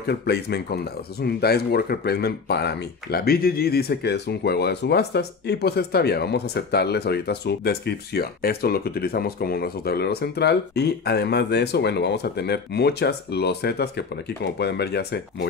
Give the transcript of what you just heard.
Placement con dados. Es un dice worker placement para mí. La BGG dice que es un juego de subastas y pues está bien, vamos a aceptarles ahorita su descripción. Esto es lo que utilizamos como nuestro tablero central y además de eso, bueno, vamos a tener muchas losetas que por aquí, como pueden ver, ya se